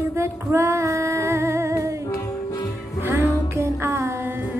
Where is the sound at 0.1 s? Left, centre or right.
Right.